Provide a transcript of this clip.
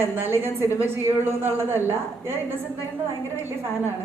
എന്നാലേ ഞാൻ സിനിമ ചെയ്യുള്ളൂ എന്നുള്ളതല്ല. ഞാൻ ഇന്നസെന്റ് ഭയങ്കര വലിയ ഫാനാണ്.